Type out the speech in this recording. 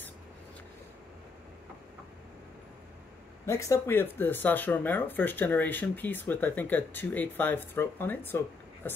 Next up, we have the Sasha Romero first generation piece with, I think, a 285 throat on it, so a